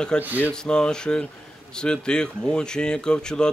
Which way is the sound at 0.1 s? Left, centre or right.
Centre.